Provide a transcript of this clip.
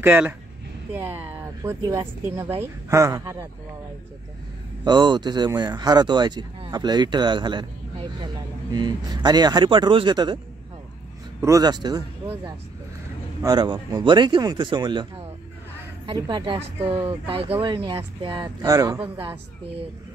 काय आला? त्या पोती वाचती ना बाई. हा. हारात वावायचे तर. हो, तसं मग हारात व्हायचे. आपल्या विठ्ठला घालायला. विठ्ठलाला. आणि हरिपाठ रोज घेतात? हो. रोज असते होय? रोज असतो. अरे बाप, मग बरं आहे की मग तसं म्हणलं. हो, हरिपाठ असतो, काय गवळणी असतात, काय अरे वा. अभंग असते.